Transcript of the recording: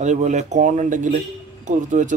അതേപോലെ കോൺ ഉണ്ടെങ്കിൽ കുതിർത്ത് വെച്ചത്.